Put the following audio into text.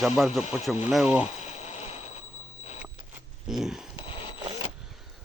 Za bardzo pociągnęło. I